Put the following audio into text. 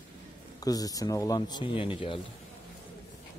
Qız üçün, oğlan üçün yeni gəldi.